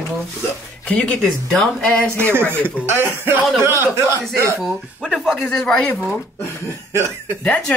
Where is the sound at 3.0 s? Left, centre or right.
Right.